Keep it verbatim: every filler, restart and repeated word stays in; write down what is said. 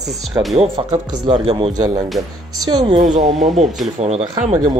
Chiqadi. Yo'q, faqat qizlarga mo'ljallangan. Xiaomi o'zi ommabop telefonida hammaga.